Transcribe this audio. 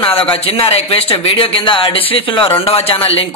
నాదొక చిన్న request, video కింద డిస్క్రిప్షన్ లో రెండవ ఛానల్ లింక్.